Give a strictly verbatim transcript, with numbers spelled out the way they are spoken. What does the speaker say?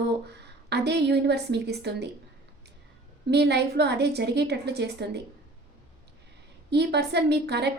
అదే యూనివర్స్ మీకు ఇస్తుంది. మీ లైఫ్లో అదే జరిగేటట్లు చేస్తుంది. ఈ పర్సన్ మీ కరెక్ట్.